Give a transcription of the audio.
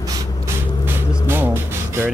This mole starting.